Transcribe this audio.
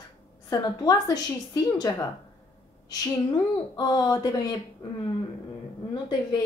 sănătoasă și sinceră și nu te vei